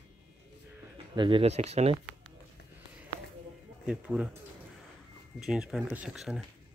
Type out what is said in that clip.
Underwear का section है, ये पूरा जीन्स पैंट का सेक्शन है।